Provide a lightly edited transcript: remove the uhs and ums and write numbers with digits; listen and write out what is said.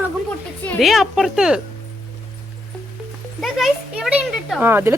മുളകും പൊട്ടിച്ച്. ദേ അപ്പുറത്ത്. ദാ ഗൈസ്, ഇവിടെ ഉണ്ട് കേട്ടോ. ആ, അതിൽ.